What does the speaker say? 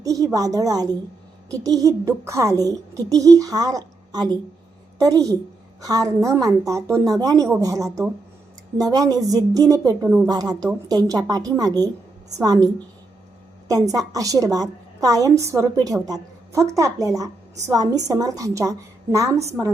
कितीही वादळं आली, कितीही दुःख आले, कितीही हार आली, तरीही हार न मानता तो नव्याने उभा राहतो, नव्याने जिद्दीने पेटून उभा राहतो. त्यांच्या पाठीमागे स्वामी त्यांचा आशीर्वाद कायमस्वरूपी ठेवतात. फक्त आपल्याला स्वामी समर्थांच्या नामस्मरण.